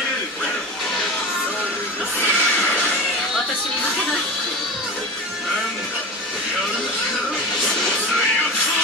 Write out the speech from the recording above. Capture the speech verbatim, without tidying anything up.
私に負けない。なんだ、やる気か。